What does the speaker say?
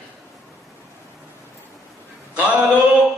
قالوا.